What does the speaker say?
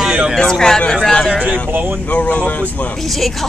This crowd would rather. BJ Blowing. No romance left. BJ.